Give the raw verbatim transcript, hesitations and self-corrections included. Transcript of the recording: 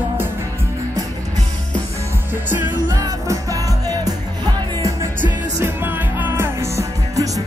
To laugh about it, hiding the tears in my eyes. 'Cause